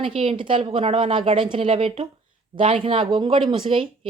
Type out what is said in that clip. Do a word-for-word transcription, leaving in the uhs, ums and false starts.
ఇంటి తలుపుకు నడవ నా గడించి నిలబెట్టు, దానికి నా గొంగడి ముసుగై.